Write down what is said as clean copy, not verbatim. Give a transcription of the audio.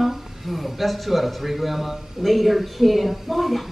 Oh, best 2 out of 3, Grandma. Later, kid. Boy, that